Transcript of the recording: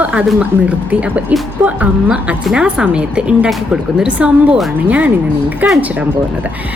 അത് നിർത്തി. അപ്പോൾ ഇപ്പോൾ അമ്മ അച്ഛൻ ആ സമയത്ത് ഉണ്ടാക്കി കൊടുക്കുന്ന ഒരു സംഭവമാണ് ഞാനിന്ന് നിങ്ങൾക്ക് കാണിച്ചു തരാൻ പോകുന്നത്.